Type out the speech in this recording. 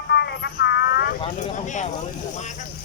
ได้เลยนะคะ วางเลยครับคุณป้าวางเลย